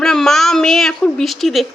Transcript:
আমরা মা মেয়ে এখন বৃষ্টি দেখতে।